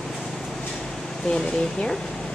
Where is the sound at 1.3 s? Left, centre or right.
Centre.